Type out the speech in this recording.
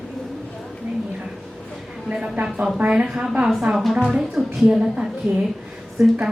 ไม่มีค่ะ ในลำดับต่อไปนะคะ บ่าวสาวของเราได้จุดเทียนและตัดเค้กซึ่งการ